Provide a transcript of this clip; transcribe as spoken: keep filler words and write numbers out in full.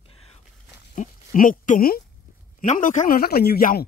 Một chủng nấm đối kháng nó rất là nhiều dòng.